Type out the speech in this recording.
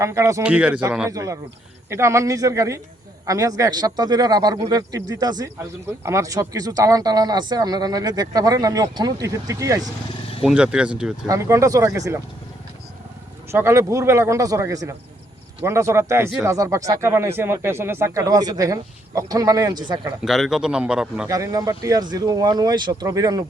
কি গাড়ি চালান আপনি? রুট। এটা আমার নিজের গাড়ি। আমি আজকে এক সপ্তাহ ধরে রাবার বুটের টিপ দিতে আছি। আমার সব কিছু চালান টালান আছে, আপনারা নাইলে দেখতে পারেন। আমি অক্ষণও টিপের থেকেই আইছি। কোন জায়গা থেকে আছেন টিভি থেকে? আমি গন্ডাছড়া গেছিলাম সকালে, ভোরবেলা গন্ডাছড়া গেছিলাম। গন্ডাছড়াতে আইছি, রাজারবাগ চাক্কা বানাইছি। আমার পেছনে চাক্কাটাও আছে দেখেন, অক্ষণ বানিয়ে আনছি চাক্কাটা। গাড়ির কত নাম্বার আপনার? গাড়ির নাম্বার TR 01 Y 1792।